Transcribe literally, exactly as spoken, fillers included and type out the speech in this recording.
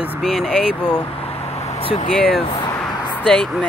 Being able to give statements.